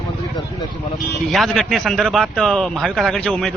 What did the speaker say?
मुख्यमंत्री करतील याची मला पूर्ण याच घटनेसंदर्भात महाविकास आघाडीचे उमेदवार.